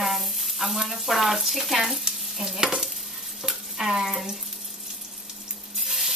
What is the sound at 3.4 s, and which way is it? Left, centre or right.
Water tap, centre.